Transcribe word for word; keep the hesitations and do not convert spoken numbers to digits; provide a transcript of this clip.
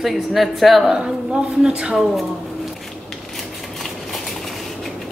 Please, Nutella. I love Nutella.